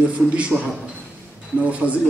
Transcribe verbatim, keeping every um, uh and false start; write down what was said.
Tumefundishwa hapa na wafadhili.